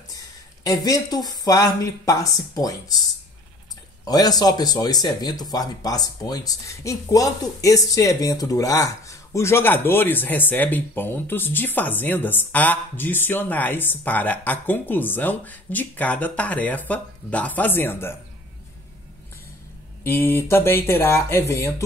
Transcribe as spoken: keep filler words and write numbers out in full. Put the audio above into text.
Evento Farm Pass Points. Olha só, pessoal, esse evento Farm Pass Points. Enquanto este evento durar, os jogadores recebem pontos de fazendas adicionais para a conclusão de cada tarefa da fazenda. E também terá evento.